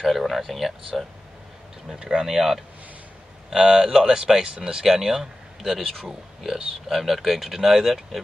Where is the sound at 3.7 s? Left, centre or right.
Centre.